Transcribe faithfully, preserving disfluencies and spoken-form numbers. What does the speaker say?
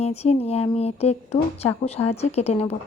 নিয়েছি, নিয়ে আমি এতে একটু চাকু সাহায্যে কেটে নেব।